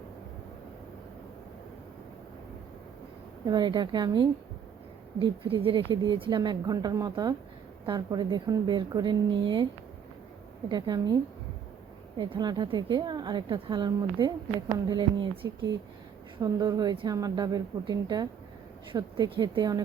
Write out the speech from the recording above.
এবার এটাকে আমি ডিপ ফ্রিজে রেখে দিয়েছিলাম 1 ঘন্টার মতো। তারপরে দেখুন বের করে নিয়ে এটাকে আমি এই থালাটা থেকে আরেকটা থালার মধ্যে দেখুন ঢেলে নিয়েছি। কি সুন্দর হয়েছে আমার ডাবের পুডিংটা, সত্যি খেতে অনেক।